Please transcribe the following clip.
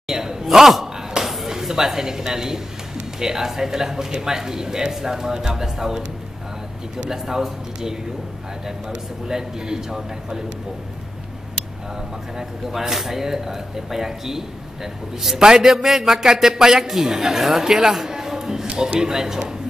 Oh. Sebab saya dikenali. Okay, saya telah berkhidmat di EPF selama 16 tahun, 13 tahun di JUU dan baru sebulan di cawangan Kuala Lumpur. Makanan kegemaran saya teppanyaki dan hobi saya Spiderman makan teppanyaki. Okeylah. Hobi melancong.